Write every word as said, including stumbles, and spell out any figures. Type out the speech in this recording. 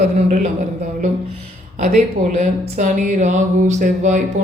பதினொன்றில் அமர்ந்தாலும். அதே போல் சனி, ராகு, செவ்வாய்.